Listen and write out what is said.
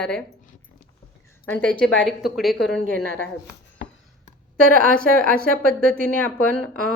आहे आणि त्याचे बारीक तुकडे करून घेणार आहोत. तर अशा अशा पद्धतीने आपण.